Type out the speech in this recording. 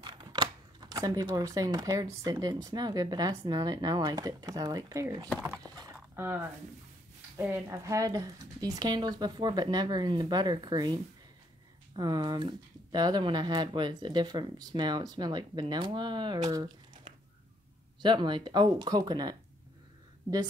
Some people were saying the pear scent didn't smell good, but I smelled it and I liked it because I like pears. And I've had these candles before, but never in the buttercream. The other one I had was a different smell. It smelled like vanilla or something like that. Oh, coconut. This